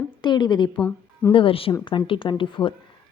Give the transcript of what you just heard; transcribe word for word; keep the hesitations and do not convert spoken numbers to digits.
தேடி விதைப்போம். இந்த வருஷம் twenty twenty four.